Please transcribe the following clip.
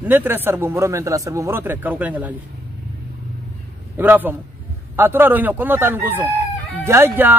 Ne tɛrɛ saribɔn bɔrɔ mɛn ta la, saribɔn bɔrɔ tɛrɛ karo kelen kɛ la le. I b'a faamu. A tora dɔ hinɛ kɔnɔ ta nin kosɔn. Jaja.